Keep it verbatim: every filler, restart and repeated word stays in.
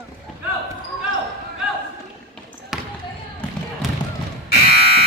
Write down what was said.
Go, go, go!